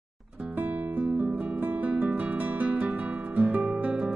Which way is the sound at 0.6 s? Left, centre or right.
Right.